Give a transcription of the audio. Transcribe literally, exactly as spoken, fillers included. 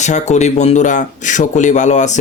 আশা করি বন্ধুরা সকলেই ভালো আছে।